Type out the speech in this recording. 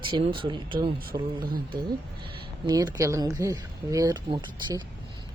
சின்னு சொல்லிட்டு சொல்லுது. நீர்க்கிழங்கு வேர் முடித்து.